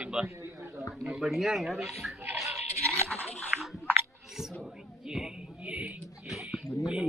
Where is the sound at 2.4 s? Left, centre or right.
Right.